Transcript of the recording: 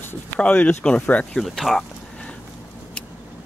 It's probably just going to fracture the top.